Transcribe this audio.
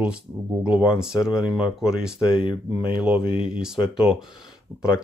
Google One serverima koriste i mailovi i sve to.